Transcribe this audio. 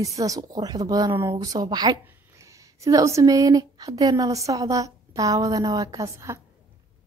Sidaas u quruxda badan oo noogu soo baxay. Sidaa u sameeyeyna hadeer nala socda, daawadana waa kaasa.